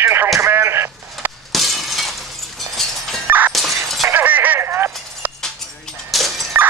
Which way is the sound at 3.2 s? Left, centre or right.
Right.